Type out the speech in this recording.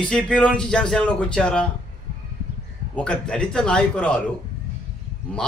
వైసీపీలో నుంచి జనసేనలోకి వచ్చారా? ఒక దళిత నాయకురాలు.